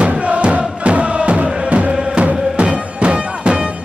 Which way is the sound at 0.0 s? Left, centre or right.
Right.